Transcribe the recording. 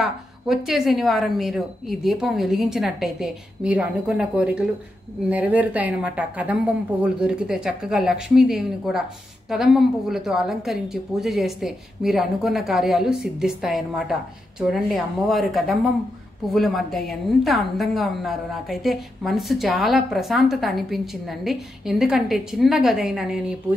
వచ్చే శనివారం మీరు ఈ దీపం వెలిగించినట్టయితే మీరు అనుకున్న కోరికలు నెరవేరుతాయన్నమాట. కదంబం పువ్వులు దొరికితే చక్కగా లక్ష్మీదేవిని కూడా కదంబం పువ్వులతో అలంకరించి పూజ చేస్తే మీరు అనుకున్న కార్యాలు సిద్ధిస్తాయన్నమాట. చూడండి, అమ్మవారు కదంబం పువ్వుల మధ్య ఎంత అందంగా ఉన్నారో. నాకైతే మనసు చాలా ప్రశాంతత అనిపించిందండి. ఎందుకంటే చిన్న గదైనా నేను ఈ పూజ